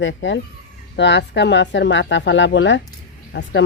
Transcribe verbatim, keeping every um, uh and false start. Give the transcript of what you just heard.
দেখেন, তো আজকে মাছের মাথা ফালাবো না, আজকে।